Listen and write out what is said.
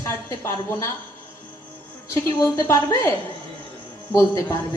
ছাড়তে পারবো না? সে কি বলতে পারবে? বলতে পারবে।